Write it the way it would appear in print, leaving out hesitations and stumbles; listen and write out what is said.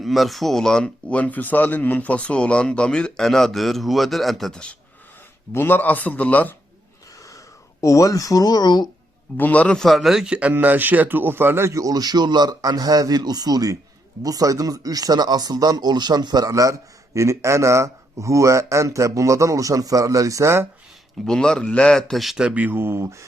Merfu olan ve infisalin munfasıl olan damir enadır, huvedir, entedir. Bunlar asıldırlar. Vel furu'u, bunların fer'leri ki ennâşiyetu, o fer'ler ki oluşuyorlar an hâzil usuli. Bu saydığımız üç tane asıldan oluşan fer'ler, yani ena, huve, ente, bunlardan oluşan fer'ler ise bunlar la teştebihu.